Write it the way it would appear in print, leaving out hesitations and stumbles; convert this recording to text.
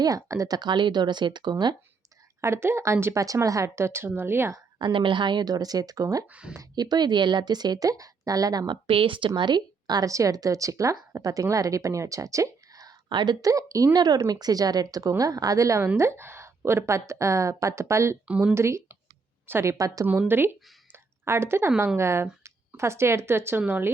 இல்லையா, அந்த தக்காளி இதோட சேர்த்துக்கோங்க. அடுத்து 5 பச்சை மிளகாய் எடுத்து வச்சுருந்தோம் இல்லையா, அந்த மிளகாயும் இதோட சேர்த்துக்கோங்க. இப்போ இது எல்லாத்தையும் சேர்த்து நல்லா நம்ம பேஸ்ட் மாதிரி அரைச்சி எடுத்து வச்சுக்கலாம். பார்த்திங்களா, ரெடி பண்ணி வச்சாச்சு. அடுத்து இன்னொரு ஒரு மிக்ஸி ஜார் எடுத்துக்கோங்க. அதில் வந்து ஒரு 10 பல் முந்திரி, சாரி 10 முந்திரி. அடுத்து நம்ம அங்கே ஃபஸ்ட்டே எடுத்து வச்சுருந்தோம் இல்லையா.